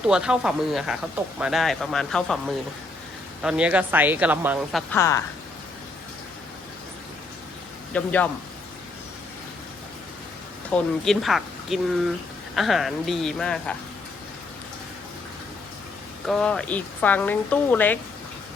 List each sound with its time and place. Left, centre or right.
0.0 s speech: centre
3.4 s speech: centre
4.9 s a woman's voice: centre
7.9 s speech: centre
10.7 s speech: centre
16.2 s speech: centre